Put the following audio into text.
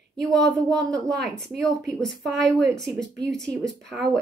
You are the one that lights me up. It was fireworks, it was beauty, it was power.